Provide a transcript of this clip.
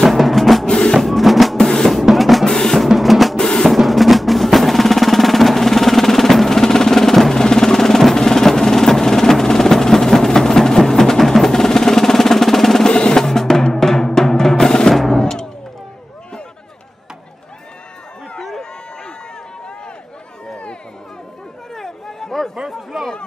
Murphy's Law.